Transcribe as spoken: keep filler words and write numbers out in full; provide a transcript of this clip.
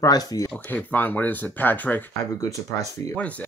Surprise for you. Okay, fine. What is it, Patrick? I have a good surprise for you. What is it?